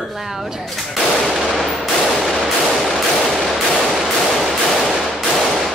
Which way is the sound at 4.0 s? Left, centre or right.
Centre.